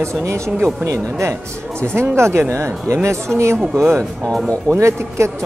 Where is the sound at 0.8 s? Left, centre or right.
Right.